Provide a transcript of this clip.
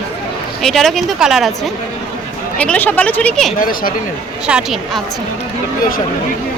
এটারও কিন্তু কালার আছে। এগুলো সব বালুচুরি কি? না, এটা শাটিনের। শাটিন, আচ্ছা। Pure satin.